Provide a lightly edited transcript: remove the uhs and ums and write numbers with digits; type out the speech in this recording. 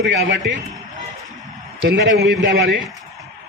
కాబట్టి తొందరగా ముగిద్దామని.